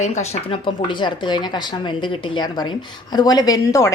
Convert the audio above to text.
കഷ്ണത്തിനൊപ്പം പുളി ചേർത്ത് കഴിഞ്ഞാൽ കഷ്ണം വെന്ത് കിട്ടില്ല എന്ന് പറയും. അതുപോലെ വെന്ത്.